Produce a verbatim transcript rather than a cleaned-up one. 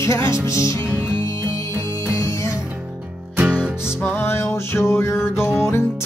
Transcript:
Cash machine. Smile, show your golden.